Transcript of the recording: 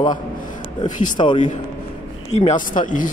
W historii i miasta, i